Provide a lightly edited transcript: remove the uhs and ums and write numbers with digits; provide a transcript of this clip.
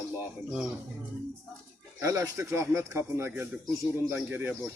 Allah'ım. El açtık, rahmet kapına geldik. Huzurundan geriye boş.